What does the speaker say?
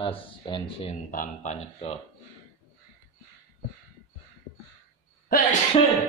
Bensin tanpa nyedot.